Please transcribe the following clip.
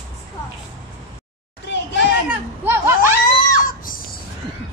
Three, game. Wow! Oops!